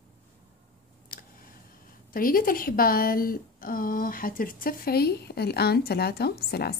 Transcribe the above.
طريقة الحبال حترتفعي الآن 3 سلاسل.